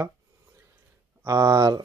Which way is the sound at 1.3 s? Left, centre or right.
Right.